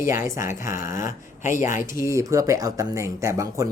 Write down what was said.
ย้ายสาขา ให้ย้ายที่เพื่อไปเอาตำแหน่งแต่บางคน